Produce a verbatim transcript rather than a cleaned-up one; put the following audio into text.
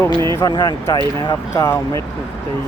ลูกนี้ค่อนข้างไกลนะครับ เก้า เมตรตี